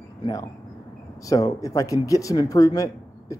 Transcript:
now. So if I can get some improvement,